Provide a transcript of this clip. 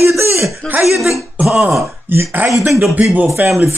You think? How you think? How you think the people, family?